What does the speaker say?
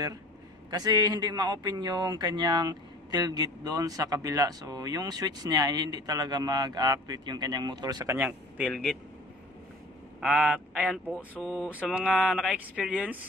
Kasi hindi ma-open yung kanyang tailgate doon sa kabila. So yung switch niya ay hindi talaga mag-activate yung kanyang motor sa kanyang tailgate. At ayan po, so sa mga naka-experience.